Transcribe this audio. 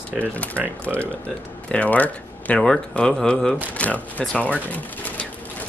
Upstairs and prank Chloe with it. Did it work? Did it work? Hello, hello, hello? No, it's not working.